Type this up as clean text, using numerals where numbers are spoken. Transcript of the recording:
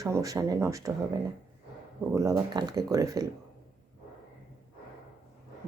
সমস্যা নেই, নষ্ট হবে না। ওগুলো আবার কালকে করে ফেলবো।